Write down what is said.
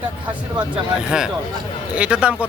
খাসির বাচ্চা ভাই। হ্যাঁ, এটার দাম কত?